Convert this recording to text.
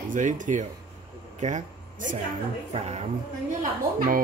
Giới thiệu các sản phẩm. Hình như là 4.